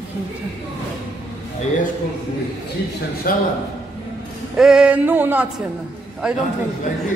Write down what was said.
I ask with chips and salad. No, nothing. I don't want.